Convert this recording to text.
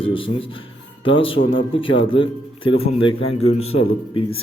Yazıyorsunuz. Daha sonra bu kağıdı telefonda ekran görüntüsü alıp bilgisayar